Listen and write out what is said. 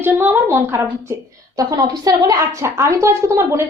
জন্য আমার মন খারাপ হচ্ছে। তখন অফিসার বলে, আচ্ছা আমি তো আজকে তোমার বোনের